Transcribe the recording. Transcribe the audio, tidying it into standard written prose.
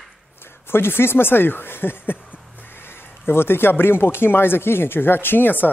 Foi difícil, mas saiu. Eu vou ter que abrir um pouquinho mais aqui, gente. Eu já tinha essa.